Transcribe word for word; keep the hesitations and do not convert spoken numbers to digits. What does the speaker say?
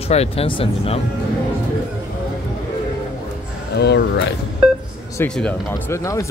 Try ten cent denom. All right, sixty dollar max bet. Now it's